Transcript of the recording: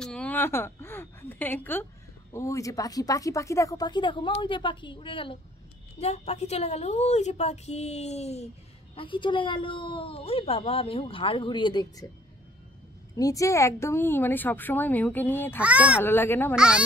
দেখো ওই যে পাখি, পাখি, পাখি দেখো, পাখি দেখো মা, ওই যে পাখি উড়ে গেল, যা পাখি চলে গেল, ওই যে পাখি, পাখি চলে গেল। ওই বাবা, মেহু ঘাড় ঘুরিয়ে দেখছে নিচে। একদমই মানে সবসময় মেহুকে নিয়ে থাকতে ভালো লাগে না, মানে।